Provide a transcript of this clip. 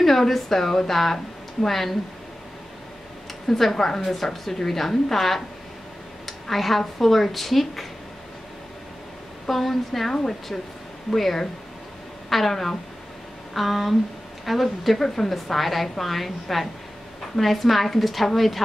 Notice though that since I've gotten this ARPE surgery done, that I have fuller cheek bones now, which is weird. I don't know. I look different from the side, I find, but when I smile, I can just definitely tell.